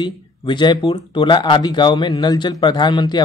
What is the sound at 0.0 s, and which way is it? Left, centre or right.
Speech, centre.